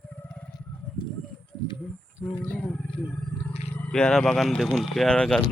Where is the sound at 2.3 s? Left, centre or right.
Left.